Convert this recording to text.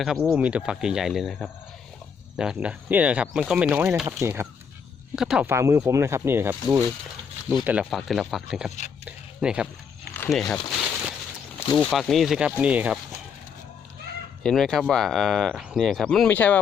นะครับโอ้มีแต่ฝักใหญ่ๆเลยนะครับ นะนี่นะครับ มันก็ไม่น้อยนะครับนี่ครับ ก็เท่าฝ่ามือผมนะครับนี่ครับ ดูแต่ละฝักแต่ละฝักนะครับ นี่ครับ นี่ครับ ดูฝักนี้สิครับนี่ครับ เห็นไหมครับว่าเนี่ยครับมันไม่ใช่ว่า